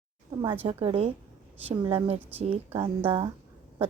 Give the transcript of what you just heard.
माझ्याकडे शिमला मिरची, कांदा.